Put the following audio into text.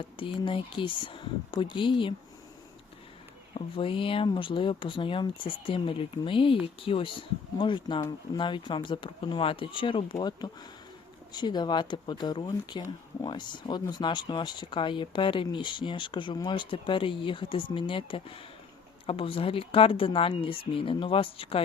І на якісь події ви, можливо, познайомитеся з тими людьми, які ось можуть навіть вам запропонувати чи роботу, чи давати подарунки. Ось, однозначно вас чекає переміщення. Я ж кажу, можете переїхати, змінити або взагалі кардинальні зміни. Ну, вас чекає.